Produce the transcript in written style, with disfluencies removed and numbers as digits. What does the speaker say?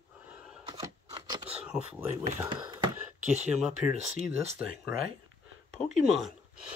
So hopefully we can get him up here to see this thing, right? Pokemon.